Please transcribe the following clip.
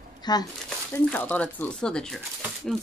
看，真找到了紫色的纸，用。